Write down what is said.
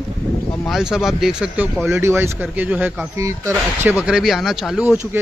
और माल सब आप देख सकते हो क्वालिटी वाइज करके जो है काफ़ी तरह अच्छे बकरे भी आना चालू हो चुके।